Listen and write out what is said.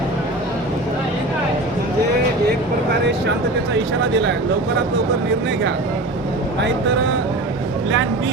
म्हणजे एक प्रकारे शांततेचा इशारा दिला आहे, लवकरात लवकर निर्णय घ्या, नाहीतर प्लॅन बी.